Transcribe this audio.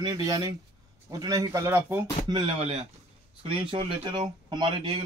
Designing उतने ही colour आपको मिलने वाले हैं। स्क्रीनशॉट लेते रहो हमारे दिए।